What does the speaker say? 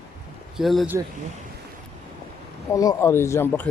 Gelecek mi? Onu arayacağım, bakacağım.